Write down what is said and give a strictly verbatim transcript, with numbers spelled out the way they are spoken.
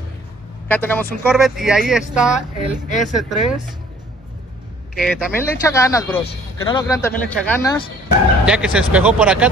Acá tenemos un Corvette y ahí está el S tres, que también le echa ganas, bros. Aunque no lo crean, también le echa ganas. Ya que se despejó por acá.